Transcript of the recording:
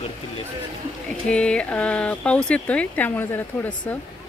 हे पाऊस येतोय, त्यामुळे जरा थोडंसं.